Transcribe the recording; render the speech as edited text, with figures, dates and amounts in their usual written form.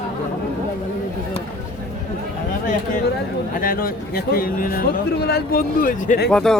বন্ধু হয়েছে। কত?